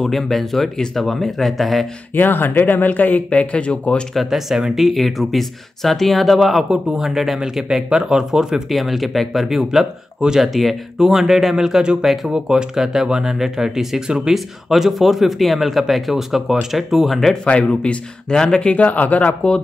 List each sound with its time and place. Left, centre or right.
0.0 s speech: centre
2.1 s speech: left
4.1 s speech: centre
6.4 s speech: centre
12.0 s speech: centre
12.3 s speech: centre
17.5 s speech: left
18.3 s speech: centre
18.7 s speech: left